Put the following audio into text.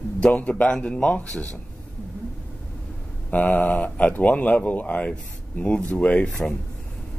Don't abandon Marxism. At one level, I've moved away from